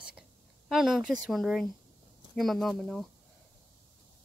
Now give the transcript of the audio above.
I don't know, just wondering. You're my mom and all.